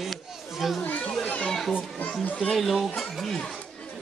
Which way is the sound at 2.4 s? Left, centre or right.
Centre.